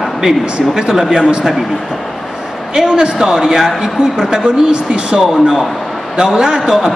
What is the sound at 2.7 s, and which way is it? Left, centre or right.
Speech, right.